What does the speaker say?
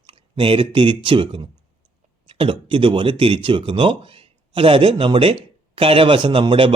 നേരെ തിരിച്ചു വെക്കുന്നു. കേട്ടോ, ഇതുപോലെ തിരിച്ചു വെക്കുന്നു. അതായത് നമ്മുടെ കരവശം നമ്മുടെ